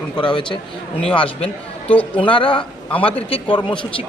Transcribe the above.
করা হয়েছে, উনিও আসবেন। তো ওনারা আমাদেরকে কর্মসূচি।